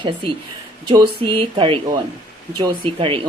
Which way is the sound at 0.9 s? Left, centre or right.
Right.